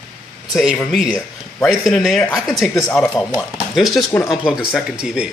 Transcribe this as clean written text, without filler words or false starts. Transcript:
to AVerMedia. Right then and there, I can take this out if I want. This is just going to unplug the second TV.